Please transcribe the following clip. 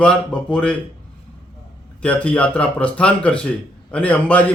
બપોરે ત્યાંથી યાત્રા પ્રસ્થાન કરશે અને અંબાજી.